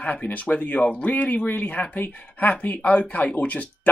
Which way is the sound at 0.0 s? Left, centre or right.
Left.